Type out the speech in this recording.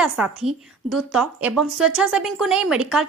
ସାଥୀ, ଦୂତ ଏବଂ ସ୍ୱେଚ୍ଛାସେବୀଙ୍କୁ ନେଇ ମେଡିକାଲ।